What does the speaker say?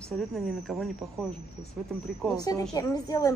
Абсолютно ни на кого не похожим. То есть в этом прикол Но все-таки тоже. Мы сделаем.